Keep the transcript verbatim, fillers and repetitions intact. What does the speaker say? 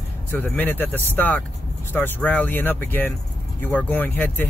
So the minute that the stock starts rallying up again, you are going head to